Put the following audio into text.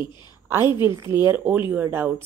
I will clear all your doubts.